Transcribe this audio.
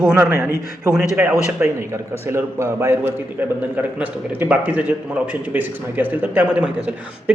होणार नाही आणि हे होण्याची काही आवश्यकताही नाही, कारण का सेलर बायरवरती ते काही बंधनकारक नसतं वगैरे. ते बाकीचे जे तुम्हाला ऑप्शनचे बेसिक्स माहिती असतील तर त्यामध्ये माहिती असेल. ते.